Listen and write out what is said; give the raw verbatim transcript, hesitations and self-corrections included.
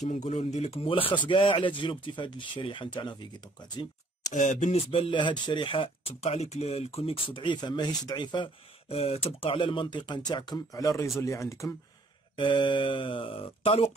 كيما نقولوا ندير لكم ملخص كاع على تجربتي في هذه الشريحة نتاع نافيغي توب كات جي. آه بالنسبة لهذه الشريحة تبقى عليك ال connexion ضعيفة، ماهيش ضعيفة، آه تبقى على المنطقة نتاعكم، على ال réseau اللي عندكم. آه طال وقت.